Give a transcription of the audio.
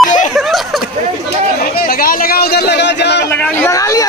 लगा लगा उधर लगा, जा लगा लिया।